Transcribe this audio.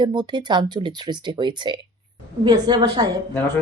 মধ্যে চাঞ্চল্যের সৃষ্টি হয়েছে। বিএসএফ সাহেব।